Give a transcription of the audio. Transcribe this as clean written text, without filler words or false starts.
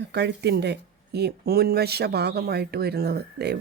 കഴുത്തിന്റെ ഈ മുൻവശ ഭാഗമായിട്ട് വരുന്നത്.